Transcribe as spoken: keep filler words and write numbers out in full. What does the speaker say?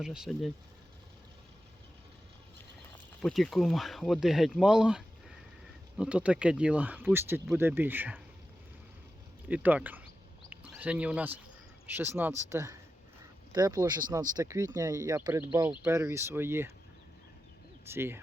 Вже сидять. Потіку води геть мало. Ну то таке діло, пустять, буде більше. І так, сьогодні у нас шістнадцяте тепло, шістнадцяте квітня, я придбав перві свої ці.